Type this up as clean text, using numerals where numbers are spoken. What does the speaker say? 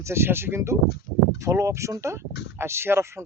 শেষে কিন্তু ফলো অপশনটা আর শেয়ার অপশন।